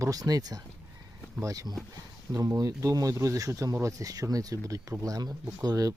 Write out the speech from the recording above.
Брусниця. Бачимо. Думаю, друзі, що в цьому році з чорницею будуть проблеми, бо коли